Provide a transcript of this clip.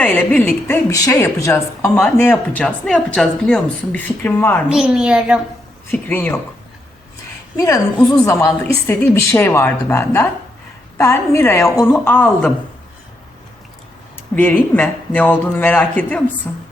Ile birlikte bir şey yapacağız ama ne yapacağız? Ne yapacağız biliyor musun? Bir fikrin var mı? Bilmiyorum. Fikrin yok. Mira'nın uzun zamandır istediği bir şey vardı benden. Ben Mira'ya onu aldım. Vereyim mi? Ne olduğunu merak ediyor musun?